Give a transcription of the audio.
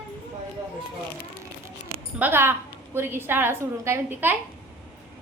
बघा, पोरगी शाळा सोडून काय म्हणते काय.